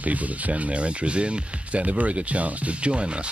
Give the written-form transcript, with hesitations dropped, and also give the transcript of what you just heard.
People that send their entries in stand a very good chance to join us.